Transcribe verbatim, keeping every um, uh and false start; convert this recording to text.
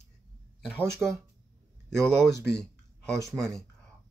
And Hauschka, you'll always be Hush Money.